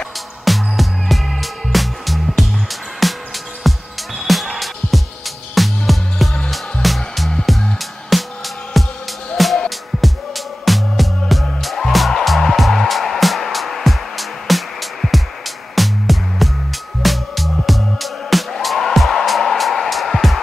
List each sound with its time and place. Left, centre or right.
0.5 s music: centre
5.5 s music: centre